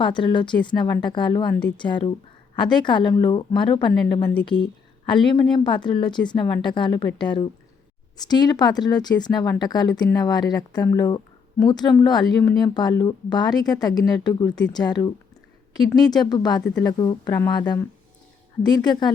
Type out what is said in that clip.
పాత్రలో చేసిన వంటకాలు అందించారు. అదే కాలంలో మరో 12 మందికి అల్యూమినియం పాత్రల్లో చేసిన వంటకాలు పెట్టారు. స్టీలు పాత్రలో చేసిన వంటకాలు తిన్న వారి రక్తంలో, మూత్రంలో అల్యూమినియం పాళ్లు భారీగా తగ్గినట్టు గుర్తించారు. కిడ్నీ జబ్బు బాధితులకు ప్రమాదం. దీర్ఘకాలిక.